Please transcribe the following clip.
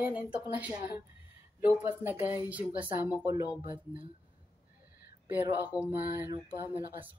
Ayan, antok na siya. Lobat na guys, yung kasama ko lobat na. Pero ako mano pa, malakas.